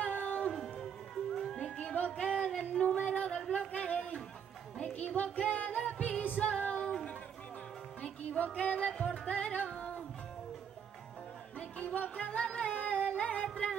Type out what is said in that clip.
Me equivoqué del número del bloque, me equivoqué de piso, me equivoqué de portero, me equivoqué de letra.